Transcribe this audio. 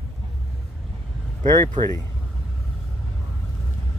Very pretty.